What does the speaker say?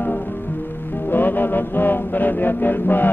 Todos los hombres de aquel país.